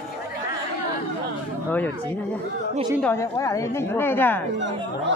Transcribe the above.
Yawm txiv, nej sib nrog ua yam li nej yuav nej tiag.